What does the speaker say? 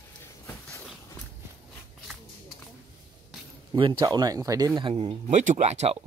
Nguyên chậu này cũng phải đến hàng mấy chục loại chậu.